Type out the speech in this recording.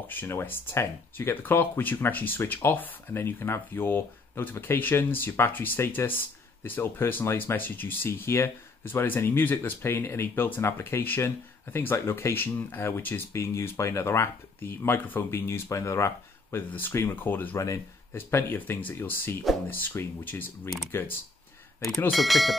OxygenOS 10. So you get the clock, which you can actually switch off, and then you can have your notifications, your battery status, this little personalized message you see here, as well as any music that's playing in a built-in application, and things like location, which is being used by another app, the microphone being used by another app, whether the screen recorder is running. There's plenty of things that you'll see on this screen, which is really good. Now you can also click the